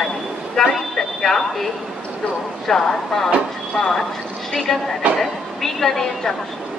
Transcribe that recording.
गाड़ी संख्या 12455 श्रीगंगानगर बीकानेर जंक्शन।